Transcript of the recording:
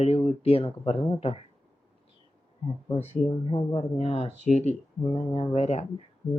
കഴിവ് കിട്ടിയെന്നൊക്കെ പറഞ്ഞു കേട്ടോ. അപ്പോൾ സിംഹം പറഞ്ഞു, ആ ശരി, എന്നാൽ ഞാൻ വരാം.